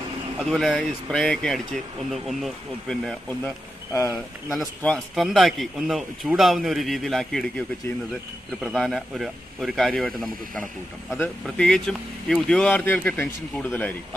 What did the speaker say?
അതുപോലെ ഈ സ്പ്രേ ഒക്കെ അടിച്ച് ഒന്ന് നല്ല സ്ട്രെങ്താക്കി ഒന്ന് ചൂടാവുന്ന ഒരു രീതിയിലാക്കി എടുക്കുകയൊക്കെ ചെയ്യുന്നത് ഒരു പ്രധാന ഒരു കാര്യമായിട്ട് നമുക്ക് കണക്ക് കൂട്ടാം. അത് പ്രത്യേകിച്ചും ഈ ഉദ്യോഗാർത്ഥികൾക്ക് ടെൻഷൻ കൂടുതലായിരിക്കും.